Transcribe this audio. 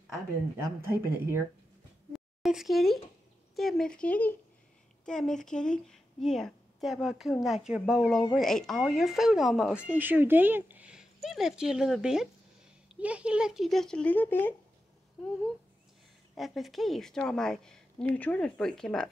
I'm taping it here. Miss Kitty? There, Miss Kitty. There, Miss Kitty. Yeah, that raccoon knocked your bowl over and ate all your food almost. He sure did. He left you a little bit. Yeah, he left you just a little bit. Mm-hmm. That's Miss Kitty. Store my new children's book came out.